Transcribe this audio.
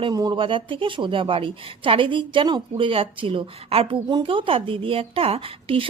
মোড়বাজার থেকে সোজা বাড়ি। চারিদিক যেন পুড়ে যাচ্ছিল। আর পুপুনকেও তার দিদি একটা টি।